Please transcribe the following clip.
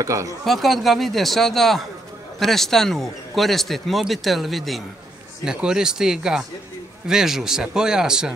Kažu? Pa kad ga vide sada, prestanu koristiti mobitel, vidim, ne koristi ga, vežu se pojasom.